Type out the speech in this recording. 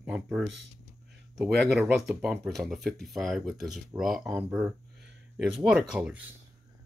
Bumpers. The way I'm going to rust the bumpers on the 55 with this raw umber is watercolors.